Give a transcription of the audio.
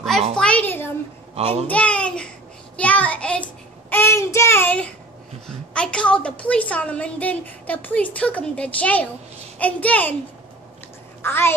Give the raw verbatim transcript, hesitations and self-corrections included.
I fighted him, and All of them? then, yeah, and, and then Mm-hmm. I called the police on him, and then the police took him to jail. And then I.